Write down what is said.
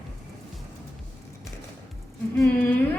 อื้อหือ